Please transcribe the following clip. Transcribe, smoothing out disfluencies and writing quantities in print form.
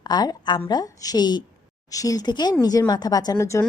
আর আমরা সেই শিল থেকে নিজের মাথা বাঁচানোর জন্য।